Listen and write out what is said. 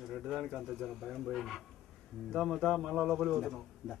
రెడ్డి దానికి అంత జర భయం పోయింది. దా దా, మళ్ళా లోపలికి పోతున్నావు. దా.